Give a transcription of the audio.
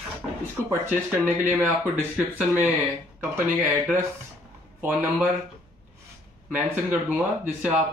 इसको परचेज करने के लिए मैं आपको डिस्क्रिप्शन में कंपनी का address, phone number mention कर दूंगा, जिससे आप।